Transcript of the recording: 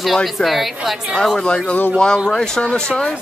Like that. Very flexible. I would like a little wild rice on the side.